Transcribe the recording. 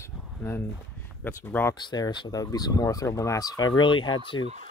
And then got some rocks there, so that would be some more throwable mass if I really had to.